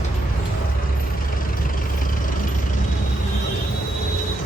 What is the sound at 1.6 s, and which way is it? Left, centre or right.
Vehicle, left.